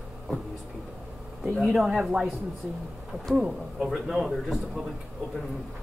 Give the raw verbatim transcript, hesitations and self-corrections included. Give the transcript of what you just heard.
These people. That you don't have licensing approval over. Over, no, they're just a public open.